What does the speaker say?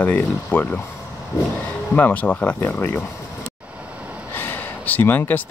Del pueblo. Vamos a bajar hacia el río. Simancas